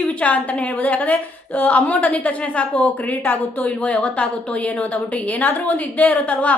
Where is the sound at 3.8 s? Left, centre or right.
Left.